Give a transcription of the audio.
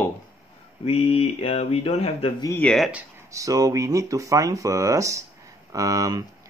We don't have the V yet, so we need to find first.